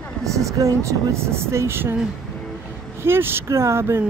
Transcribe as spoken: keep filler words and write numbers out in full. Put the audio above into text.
This is going towards the station Hirschgraben.